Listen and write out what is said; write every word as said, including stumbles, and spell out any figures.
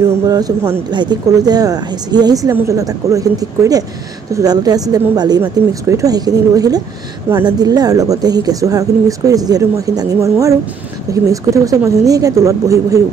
ৰুবলৈ ভাইটিক ক'লোঁ যে সি আহিছিলে মোৰ ওচৰলৈ, তাক ক'লোঁ এইখিনি ঠিক কৰি দে। তো চোতালতে আছিলে মোৰ বালি মাটি মিক্স কৰি থোৱা, সেইখিনি লৈ আহিলে, বাৰান্দাত দি দিলে আৰু লগতে সি কেঁচু সাৰখিনি মিক্স কৰি দিছে, যিহেতু মই সেইখিনি দাঙিব নোৱাৰোঁ, সি মিক্স কৰি থৈ গৈছে। মই ধুনীয়াকৈ তলত বহি বহি।